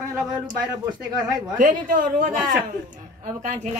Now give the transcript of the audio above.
बाहिर बस्दै गर है। फेरि त्यो रोदा अब कान्छीलाई।